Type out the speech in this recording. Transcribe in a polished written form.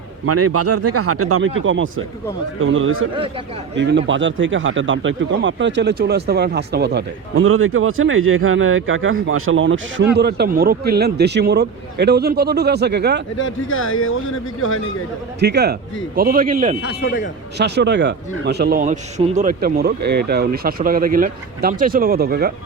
মানে বাজার থেকে হাটের দাম একটু কম আছে। একটু কম আছে। তো বন্ধুরা দেখছেন, বিভিন্ন বাজার থেকে হাটের দামটা একটু কম। আপনারা চাইলে চলে আসতে পারেন হাসনাবাদ হাটে। বন্ধুরা দেখতে পাচ্ছেন, এই যে এখানে কাকা মাশাআল্লাহ অনেক সুন্দর একটা মোরগ কিনলেন, দেশি মোরগ। এটা ওজন কতটুকু আছে কাকা? এটা ঠিক আছে, ওজনে বিক্রি হয়নি এটা। ঠিক আছে। জি। কতটা কিনলেন? 700 টাকা। 700 টাকা। মাশাআল্লাহ অনেক সুন্দর একটা মোরগ, এটা উনি 700 টাকাতে কিনলেন। দাম চাইছিল কত কাকা?